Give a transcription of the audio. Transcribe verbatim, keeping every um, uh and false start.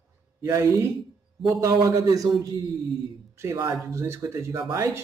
E aí, botar o HDzão de, sei lá, de duzentos e cinquenta gigabytes.